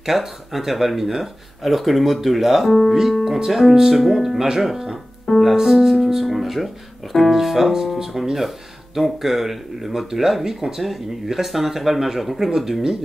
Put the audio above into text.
Quatre intervalles mineurs, alors que le mode de La, lui, contient une seconde majeure. Hein. La, Si, c'est une seconde majeure, alors que Mi, Fa, c'est une seconde mineure. Donc le mode de La, lui, contient, il lui reste un intervalle majeur. Donc le mode de Mi